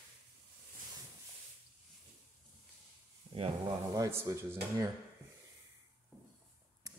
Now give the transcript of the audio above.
We got a lot of light switches in here.